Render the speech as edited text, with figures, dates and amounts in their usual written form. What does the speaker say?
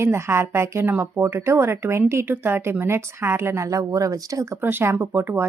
இந்த ஹேர் பேக்கையும் நம்ம போட்டுட்டு ஒரு 20 to 30 minutes ஹேரில் நல்லா ஊற வச்சுட்டு அதுக்கப்புறம் ஷாம்பு போட்டு வாஷ்.